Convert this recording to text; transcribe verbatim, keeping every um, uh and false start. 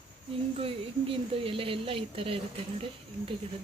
ಇಂಗು ಇಂಗಿಂದು ಎಲೆ ಎಲ್ಲ ಈ ಥರ ಇರುತ್ತೆ ನೋಡಿ, ಇಂಗು ಗಿಡದ.